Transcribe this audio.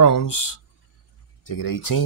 Thrones. Ticket 18.